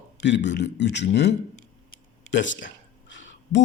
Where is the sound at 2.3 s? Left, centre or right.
Left.